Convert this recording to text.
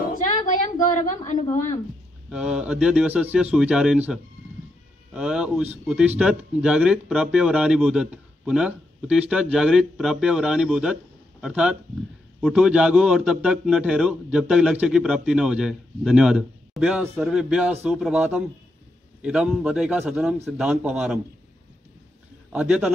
च वयं गौरवम् अनुभवामः। अद्य दिवसस्य सुविचारेण सह उत्तिष्ठत जागृत प्राप्य वरानि बोधत, पुनः उत्तिष्ठत जागृत प्राप्य वरानि बोधत, अर्थात उठो, जागो और तब तक न ठहरो जब तक लक्ष्य की प्राप्ति न हो जाए। धन्यवाद। सर्वेभ्यः सुप्रभातम्। इदं बदेका सदनं सिद्धांत पवारम्। अद्यतन।